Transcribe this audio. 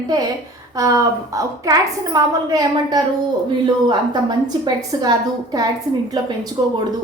అంటే క్యాట్స్ని మామూలుగా ఏమంటారు, వీళ్ళు అంత మంచి పెట్స్ కాదు, క్యాట్స్ని ఇంట్లో పెంచుకోకూడదు.